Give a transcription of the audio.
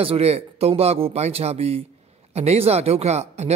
ဆိုတဲ့သုံးပါးကိုပိုင်းခြားပြီး အနိစ္စဒုက္ခအန